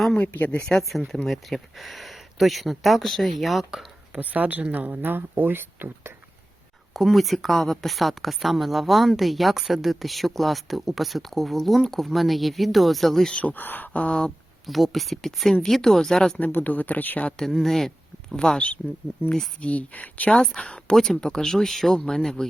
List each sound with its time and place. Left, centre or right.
0.2 s speech: left
0.6 s a woman's voice: centre
4.1 s speech: right
6.9 s a woman's voice: centre
13.4 s speech: left
14.7 s a woman's voice: centre
16.4 s speech: left
17.3 s speech: centre
18.3 s speech: centre
19.6 s speech: left
20.6 s speech: left
20.9 s speech: centre